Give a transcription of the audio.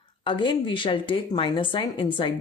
Again we shall take minus sign inside.